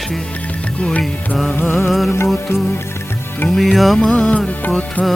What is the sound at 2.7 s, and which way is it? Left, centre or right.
Music, left.